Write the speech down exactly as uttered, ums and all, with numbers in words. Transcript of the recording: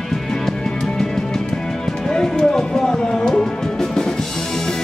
They will follow.